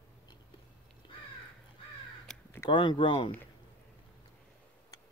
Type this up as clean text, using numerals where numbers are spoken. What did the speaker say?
Garden grown.